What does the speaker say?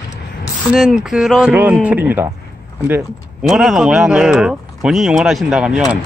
주는 그런 틀입니다. 근데 원하는 모양을 본인이 원하신다 하면.